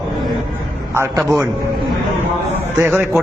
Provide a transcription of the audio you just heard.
আর একটা বোন। তো এখন।